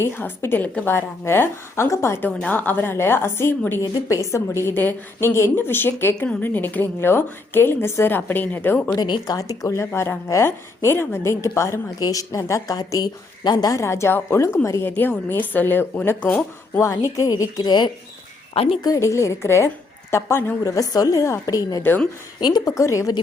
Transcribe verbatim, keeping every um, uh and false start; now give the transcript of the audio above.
ஹாஸ்பிட்டலுக்கு வராங்க. அங்கே பார்த்தோன்னா அவரால் அசைய முடியுது, பேச முடியுது. நீங்கள் என்ன விஷயம் கேட்கணும்னு நினைக்கிறீங்களோ கேளுங்க சார் அப்படின்னதும் உடனே கார்த்திக் உள்ள வராங்க. நேராக வந்து, இங்கே பாரு மகேஷ், நான் தான் கார்த்தி, நான் தான் ராஜா. ஒழுங்கு மரியாதையாக உண்மையை சொல்லு. உனக்கும் உன் அன்னைக்கு இருக்கிற அன்னைக்கும் இடையில இருக்கிற தப்பான உறவை சொல்லு அப்படின்னதும் இந்த பக்கம் ரேவதி.